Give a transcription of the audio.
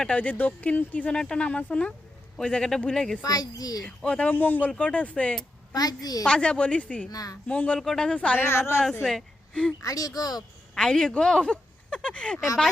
ওই যে দক্ষিণ কি যেন একটা নাম আছে না, ওই জায়গাটা ভুলে গেছি। ও তারপর মঙ্গলকোট আছে। পাজা বলিছি, মঙ্গলকোট আছে, সারের মাথা আছে, আড়িয়ে গো। আইরে গো।